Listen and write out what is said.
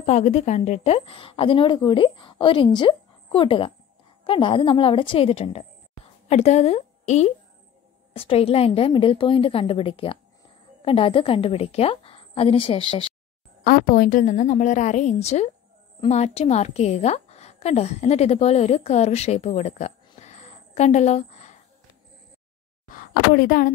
പകുതി കണ്ടിട്ട് അതിനോട് കൂടി 1 ഇഞ്ച് കൂട്ടുക. കണ്ടോ, അത് നമ്മളവിടെ ചെയ്തിട്ടുണ്ട്. അടുത്തത് ഈ സ്ട്രെയിറ്റ് ലൈനിന്റെ മിഡിൽ പോയിന്റ് കണ്ടുപിടിക്കുക. കണ്ടോ, അത് കണ്ടുപിടിക്കുക. അതിനുശേഷം ആ പോയിന്റിൽ നിന്ന് നമ്മളൊരു അര ഇഞ്ച് മാറ്റി മാർക്ക് ചെയ്യുക. കണ്ടോ, എന്നിട്ട് ഇതുപോലെ ഒരു കർവ് ഷേപ്പ് കൊടുക്കുക. കണ്ടല്ലോ. അപ്പോൾ ഇതാണ്.